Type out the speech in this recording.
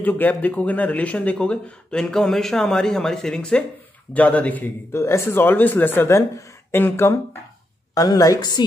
जो गैप देखोगे ना, रिलेशन देखोगे, तो इनकम हमेशा हमारी सेविंग से ज्यादा दिखेगी। तो S is always lesser than income, unlike C.